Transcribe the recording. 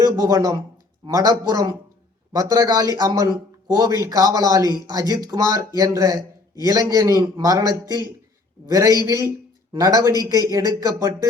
திருபுவனம் மடப்புரம் பத்ரகாளி அம்மன் கோவில் காவலாளி அஜித்குமார் என்ற இளைஞனின் மரணத்தில் விரைவில் நடவடிக்கை எடுக்கப்பட்டு.